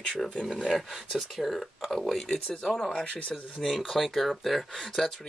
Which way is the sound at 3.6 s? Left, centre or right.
Centre.